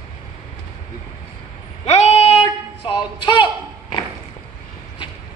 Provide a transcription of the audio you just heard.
Guard! South.